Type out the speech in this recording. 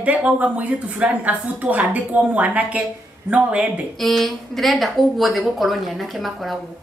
Wauga mũirĩtu fulani abutwo handĩkwo mwanake, no wende? Ĩĩ, ndĩrenda kũu guothe gũkorwo nĩ anake makoragwo.